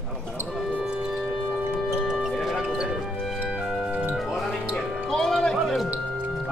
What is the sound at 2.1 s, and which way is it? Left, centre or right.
Music, centre.